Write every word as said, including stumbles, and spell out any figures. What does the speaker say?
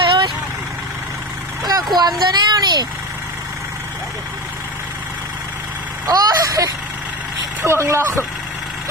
ยโอ้ย มันก็ความจะแนวนี่ โอ้ย ทวงหลอก